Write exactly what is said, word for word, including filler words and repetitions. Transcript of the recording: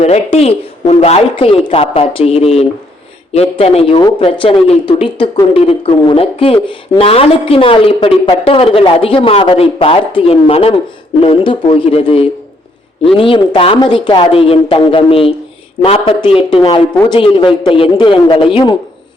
விரட்டி உன் வாழ்க்கையை காப்பாற்றுகிறேன். எத்தனையோ பிரச்சனையில் துடித்துக் கொண்டிருக்கும் உனக்கு நாளுக்கு நாள் இப்படிப்பட்டவர்கள் அதிகமாவதை பார்த்து என் மனம் நொந்து போகிறது. இனியும் தாமதிக்காதே என் தங்கமே. நாற்பத்தி எட்டு நாள் பூஜையில் வைத்த எந்திரங்களையும்.